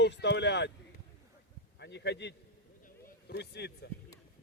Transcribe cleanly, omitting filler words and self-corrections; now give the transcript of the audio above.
Вставлять, а не ходить труситься.